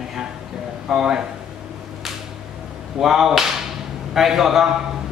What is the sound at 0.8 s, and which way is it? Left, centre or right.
Speech, centre.